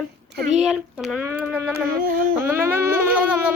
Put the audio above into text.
Hadi yiyelim. Nam nam nam nam nam nam. Nam nam nam nam nam nam.